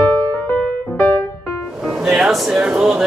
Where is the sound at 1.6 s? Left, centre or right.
Centre.